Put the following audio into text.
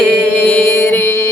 રે.